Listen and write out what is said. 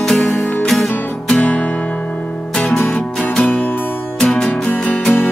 (no speech)